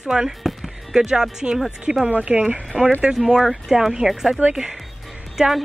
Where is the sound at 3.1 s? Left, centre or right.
Centre.